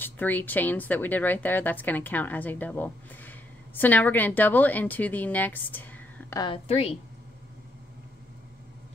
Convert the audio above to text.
3 chains that we did right there, that's going to count as a double. So now we're going to double into the next 3.